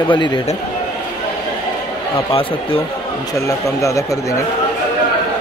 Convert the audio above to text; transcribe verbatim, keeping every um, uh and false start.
वाली रेट है, आप आ सकते हो, इंशाल्लाह कम ज़्यादा कर देंगे।